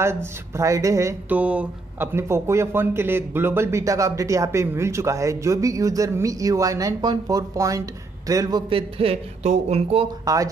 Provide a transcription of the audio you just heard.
आज फ्राइडे है तो अपने पोको F1 के लिए ग्लोबल बीटा का अपडेट यहाँ पे मिल चुका है। जो भी यूज़र MIUI 9.4.12 पे थे तो उनको आज।